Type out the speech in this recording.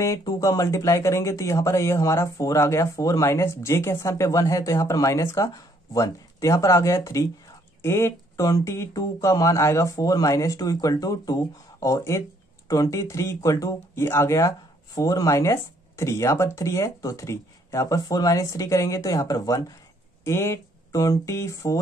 में 2 का मल्टीप्लाई करेंगे तो यहाँ पर ये हमारा 4 आ गया, 4 माइनस जे के स्थान पे 1 है तो यहाँ पर माइनस का 1, तो यहाँ पर आ गया 3। A22 का मान आएगा 4 minus 2 equal to 2 और A23 equal to ये आ गया 4 माइनस 3, यहाँ पर 3 है तो 3, यहाँ पर 4 माइनस 3 करेंगे तो यहाँ पर 1। A24।